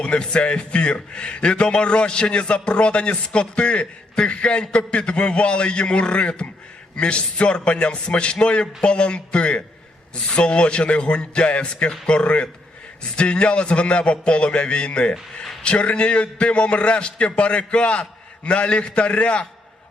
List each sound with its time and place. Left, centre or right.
0.0 s a man's voice: left